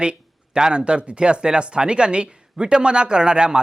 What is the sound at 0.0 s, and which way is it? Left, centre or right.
Speech, right.